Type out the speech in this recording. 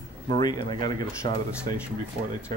Marie, and I got to get a shot of the station before they tear.